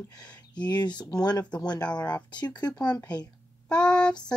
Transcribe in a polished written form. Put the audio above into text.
Use one of the $1 off 2 coupon, pay 5 cents.